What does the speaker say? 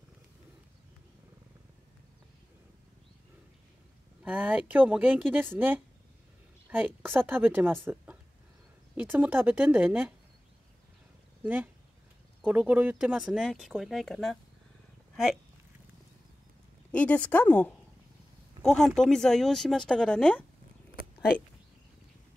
はい、今日も元気ですね。はい、草食べてます。いつも食べてんだよね。ね。ゴロゴロ言ってますね。聞こえないかな。はい。いいですか、もう。ご飯とお水は用意しましたからね。はい。